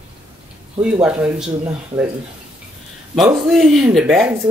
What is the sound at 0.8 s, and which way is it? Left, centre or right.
Speech, centre.